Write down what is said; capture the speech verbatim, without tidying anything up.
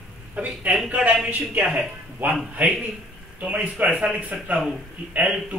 अभी m का dimension क्या है? वन है ही नहीं, तो मैं इसको ऐसा लिख सकता हूं कि L two.